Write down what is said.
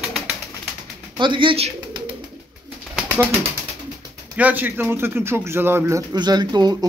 Hadi geç. Bakın. Gerçekten o takım çok güzel abiler. Özellikle o